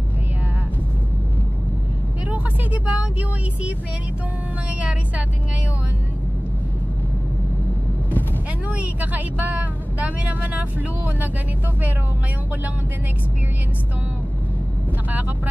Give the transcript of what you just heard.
Kaya, pero kasi 'di ba, hindi mo isipin itong nangyayari sa atin ngayon. Ano eh, kakaiba. Dami naman na flu na ganito, pero ngayon ko lang din na-experience tong nakaka